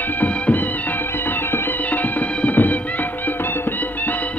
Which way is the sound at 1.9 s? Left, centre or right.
Left.